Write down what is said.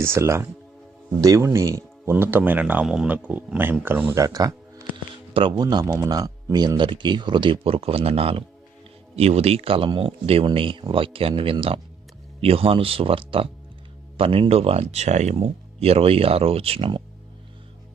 దేవుని ఉన్నతమైన నామమునకు మహిమ కలుగునుగాక. ప్రభు నామమున మీ అందరికీ హృదయపూర్వక వందనాలు. ఈ ఉదయకాలము దేవుని వాక్యాన్ని విందాం. యోహాను సువార్త 12వ అధ్యాయము 26వ వచనము.